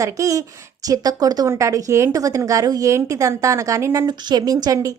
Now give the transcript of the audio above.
సరికి చిత్త కొడుతూ ఉంటాడు. ఏంటి వదిన గారు ఏంటిదంతా అనగానే నన్ను క్షమించండి.